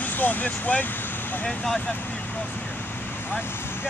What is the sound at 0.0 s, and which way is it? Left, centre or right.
Speech, left.